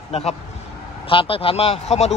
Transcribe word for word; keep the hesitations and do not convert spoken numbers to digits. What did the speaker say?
นะครับ ผ่านไปผ่านมาเข้ามาดู